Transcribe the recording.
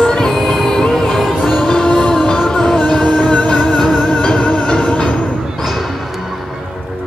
リズム。